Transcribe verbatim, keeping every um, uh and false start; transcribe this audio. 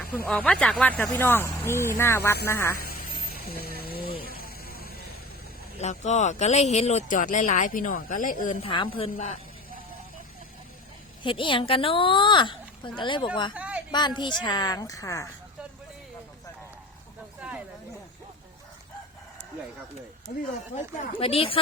เพิ่งออกมาจากวัดค่ะพี่น้อง นี่หน้าวัดนะคะ นี่ แล้วก็ก็เลยเห็นรถจอดหลายๆ พี่น้องก็เลยเอินถามเพิ่นว่า เห็นอีหยังกันเนาะเพิ่นก็เลยบอกว่า บ้านพี่ช้างค่ะ ใหญ่ครับเลย สวัสดีค่ะ